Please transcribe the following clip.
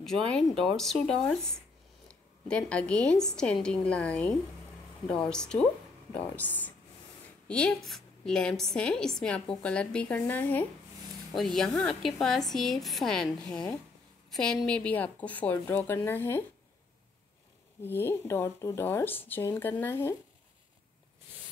Join dots to dots, then again standing line, dots to dots. ये lamps हैं, इसमें आपको colour भी करना है। और यहाँ आपके पास ये फ़ैन है, फ़ैन में भी आपको फोर ड्रॉ करना है, ये dot to dots join करना है।